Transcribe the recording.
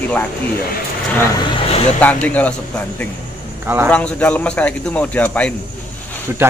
Laki ya. Nah, ya tanding kalau sebanding. Kalah. Orang sudah lemas kayak gitu mau diapain? Sudah.